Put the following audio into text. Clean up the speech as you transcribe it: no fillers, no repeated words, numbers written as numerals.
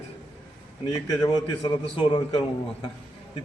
आणि एक त्याच्याबरोबर तिसरा तर सोलंकर म्हणून होता.